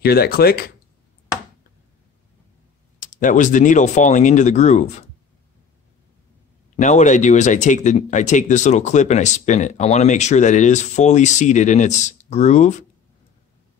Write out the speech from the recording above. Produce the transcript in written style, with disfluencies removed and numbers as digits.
Hear that click? That was the needle falling into the groove. Now what I do is I take this little clip and I spin it. I want to make sure that it is fully seated in its groove.